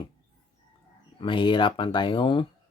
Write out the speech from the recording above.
Mahirapan tayong.